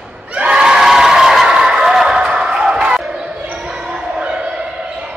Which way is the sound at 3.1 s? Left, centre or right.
Centre.